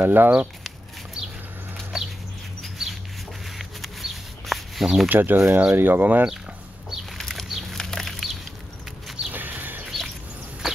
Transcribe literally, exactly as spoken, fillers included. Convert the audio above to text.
Al lado. Los muchachos deben haber ido a comer.